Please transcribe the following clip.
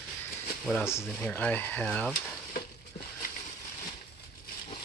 What else is in here? I have